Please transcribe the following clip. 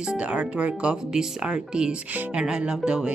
Is the artwork of this artist, and I love the way.